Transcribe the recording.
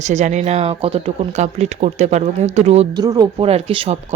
জানি না কতটুকুন কমপ্লিট করতে পারবো, কিন্তু রোদ্রুর ওপর আর কি সব।